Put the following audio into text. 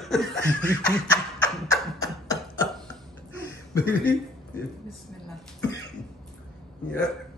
Bismillah. Yeah.